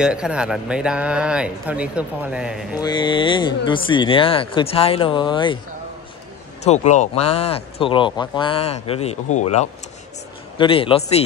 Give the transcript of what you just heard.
เยอะขนาดนั้นไม่ได้ เท่านี้คือพอแล้ว อุ้ยดูสีเนี้ยคือใช่เลย ถูกโหลกมาก ถูกโหลกมากๆ ดูดิ โอ้โห แล้ว ดูดิ รถสี